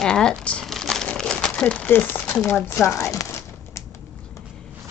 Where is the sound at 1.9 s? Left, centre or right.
Left.